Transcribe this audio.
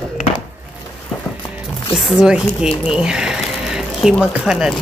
This is what he gave me. He makana.